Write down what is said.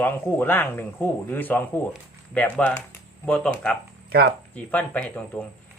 องคู่ล่างหนึ่งคู่หรือสองคู่ แบบว่าบ่ต้องกลับ ครับ จีฟันไปให้ตรงๆ